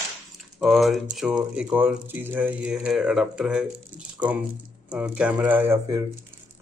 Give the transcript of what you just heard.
और जो एक और चीज़ है ये है अडाप्टर है, जिसको हम कैमरा या फिर।